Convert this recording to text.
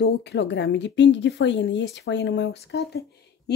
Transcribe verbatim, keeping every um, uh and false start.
două kilograme. Depinde de făină. Este făină mai uscată,